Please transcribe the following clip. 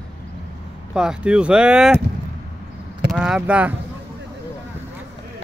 Partiu, Zé. Nada.